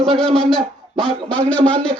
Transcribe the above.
सगळ्या मागण्या मान्य.